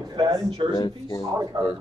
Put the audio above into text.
Fat in Jersey piece? Redskins is.